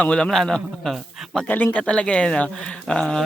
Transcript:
Ulam na, no? Magaling ka talaga eh, no?